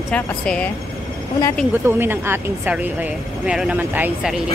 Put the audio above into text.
Kasi huwag natin gutumin ang ating sarili. Meron naman tayong sarili.